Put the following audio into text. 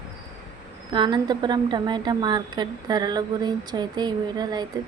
అనంతపురం టమాటా market ధరల గురించి అయితే ఈ వీడియోలో అయితే.